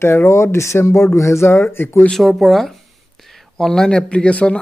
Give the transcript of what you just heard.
13 ডিচেম্বৰ 2021ৰ পৰা online application.